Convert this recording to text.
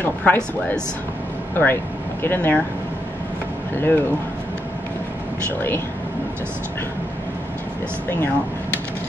Price was. All right, get in there. Hello. Actually, let me just take this thing out.